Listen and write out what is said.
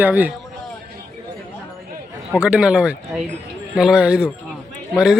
అవి 1.40, 45. మరి.